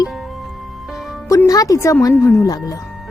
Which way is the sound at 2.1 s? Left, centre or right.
Left.